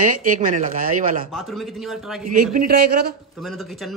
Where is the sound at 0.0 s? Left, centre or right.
Right.